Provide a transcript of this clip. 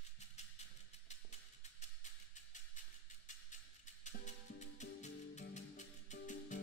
(no speech)